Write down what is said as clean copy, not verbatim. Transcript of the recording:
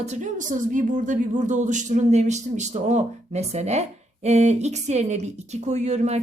Hatırlıyor musunuz? Bir burada bir burada oluşturun demiştim. İşte o mesele. X yerine bir 2 koyuyorum.